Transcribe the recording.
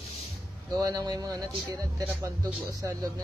Gawa ng may mga natitira-tira pang dugo sa loob.